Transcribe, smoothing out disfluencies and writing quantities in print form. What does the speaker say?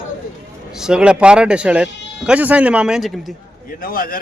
सगळ्या पाराड्या शेळ्या आहेत. कसे सांगितले मामा यांच्या किमती? हे 9,000.